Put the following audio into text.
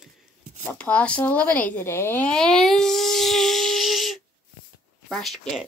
The person eliminated is Rashkin.